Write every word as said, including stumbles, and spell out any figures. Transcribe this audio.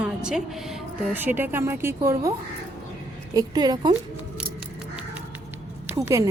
আছে, তো সেটাকে আমরা কি করব, একটু এরকম ঠুকে নেব।